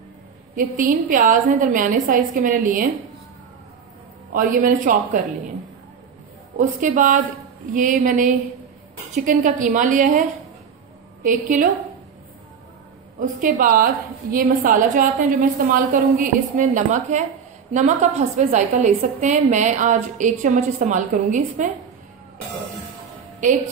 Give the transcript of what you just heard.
ये 3 प्याज हैं दरमियाने साइज़ के मैंने लिए हैं और ये मैंने चॉप कर लिए हैं। उसके बाद ये मैंने चिकन का कीमा लिया है 1 किलो। उसके बाद ये मसाला जात हैं जो मैं इस्तेमाल करूंगी। इसमें नमक है, नमक आप हस्बे जायका ले सकते हैं। मैं आज 1 चम्मच इस्तेमाल करूंगी इसमें। 1।